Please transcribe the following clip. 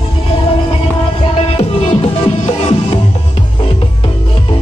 (no speech)